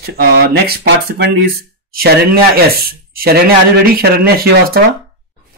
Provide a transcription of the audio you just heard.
Next participant is Sharanya S. Sharanya, are you ready? Sharanya Srivastava.